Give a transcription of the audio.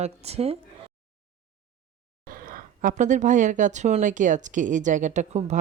লাগছে। আপনাদের ভাইয়ের কাছেও নাকি আজকে এই জায়গাটা খুব ভালো।